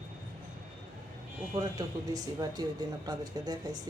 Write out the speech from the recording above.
উপরেরটুকু দিছি বাটি, ওই দিন আপনাদেরকে দেখাইছি।